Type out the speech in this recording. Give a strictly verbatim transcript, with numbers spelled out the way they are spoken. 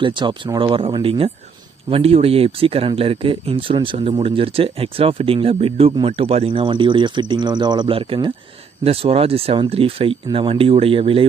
Clutch ஆப்ஷனோட வர்ற வண்டிங்க. வண்டியுடைய எஃப்சி கரண்ட்டில் இருக்குது. இன்சூரன்ஸ் வந்து முடிஞ்சிருச்சு. எக்ஸ்ட்ரா ஃபிட்டிங்கில் பெட்டுக்கு மட்டும் பார்த்தீங்கன்னா வண்டியுடைய ஃபிட்டிங்கில் வந்து அவைலபிளாக இருக்குங்க. இந்த ஸ்வராஜ் seven three five இந்த வண்டியுடைய விலை.